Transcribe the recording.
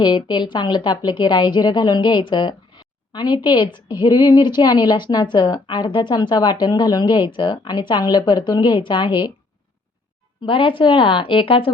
हे तेल चांगलं तापलं की राई जिरं घालून घ्यायचं आणि तेच हिरवी मिरची आणि लसणाचं अर्धा चमचा वाटण घालून घ्यायचं आणि चांगलं परतून घ्यायचं आहे. बऱ्याच वेळा एकाच.